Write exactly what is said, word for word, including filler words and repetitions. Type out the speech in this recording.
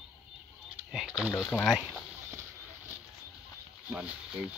Ê, cũng được các bạn ơi. Bành.